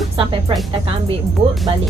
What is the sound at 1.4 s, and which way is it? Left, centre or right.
Speech, centre.